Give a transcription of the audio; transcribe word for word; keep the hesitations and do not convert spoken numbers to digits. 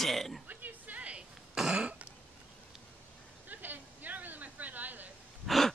What'd you say? It's okay. You're not really my friend either.